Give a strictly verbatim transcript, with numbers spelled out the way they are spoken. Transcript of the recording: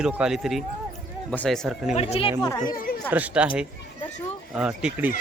लोक आली तरी बसायसारखं नियोजन आहे. मोठं ट्रस्ट आहे अं, टेकडी.